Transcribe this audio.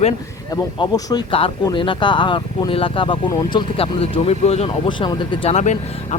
এবং অবশ্যই কার কোন এলাকা আর কোন এলাকা বা কোন অঞ্চল থেকে আপনাদের জমির প্রয়োজন অবশ্যই আমাদেরকে জানাবেন।